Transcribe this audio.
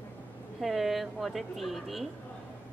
和我的弟弟。